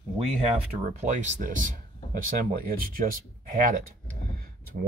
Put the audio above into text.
We have to replace this assembly. It's just had it. It's